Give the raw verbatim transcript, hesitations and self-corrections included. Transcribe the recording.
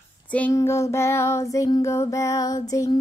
Jingle bell, jingle bell, jingle.